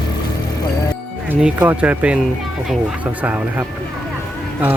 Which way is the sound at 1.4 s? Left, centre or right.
Right.